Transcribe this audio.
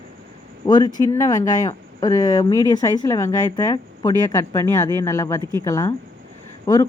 ஒரு சின்ன வெங்காயம், ஒரு மீடியம் சைஸில் வெங்காயத்தை பொடியாக கட் பண்ணி அதையும் நல்லா வதக்கிக்கலாம். ஒரு